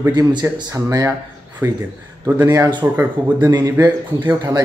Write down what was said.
बेबायदि मोनसे साननाया फैदों। थ' दिनै आं सरखारखौबो दिनैनि बे खुंथायाव थानाय।